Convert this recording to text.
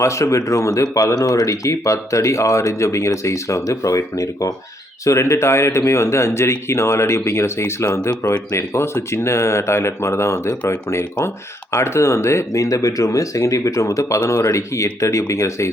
Master bedroom வந்து 11 அடிக்கு 10 அடி 6 இன்ச் அப்படிங்கிற சைஸில் வந்து ப்ரொவைட் பண்ணியிருக்கோம். ஸோ ரெண்டு டாய்லெட்டுமே வந்து 5 அடிக்கு 4 அடி அப்படிங்கிற சைஸில் வந்து ப்ரொவைட் பண்ணியிருக்கோம். ஸோ சின்ன டாய்லெட் மாதிரி தான் வந்து ப்ரொவைட் பண்ணியிருக்கோம். அடுத்தது வந்து இந்த bedroom, secondary bedroom வந்து 11 அடிக்கு 8 அடி அப்படிங்கிற சைஸ்.